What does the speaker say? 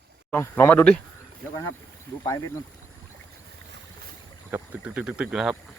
ลองมาดูดิ เดี๋ยวกันครับ ดูปลายเบ็ดนู่น ครับตึกตึกตึกตึกตึกนะครับ